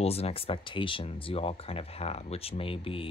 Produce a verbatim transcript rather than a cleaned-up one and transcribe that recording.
Rules and expectations you all kind of had, which may be